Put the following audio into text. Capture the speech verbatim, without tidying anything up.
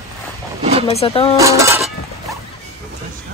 مزه‌دار.